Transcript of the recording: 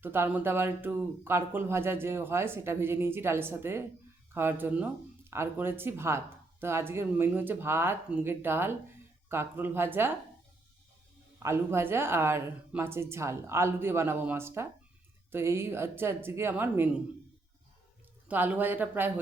তো তার মধ্যে আবার একটু কারকোল ভাজা যে হয় সেটা ভেজে নিয়েছি ডালের সাথে খাওয়ার জন্য। আর করেছি ভাত। তো আজকের মেনু হচ্ছে ভাত, মুগের ডাল, কাঁকরোল ভাজা, আলু ভাজা আর মাছের ঝাল। আলু দিয়ে বানাবো মাছটা। তো এই হচ্ছে আজকে আমার মেনু। তো আলু ভাজাটা প্রায়।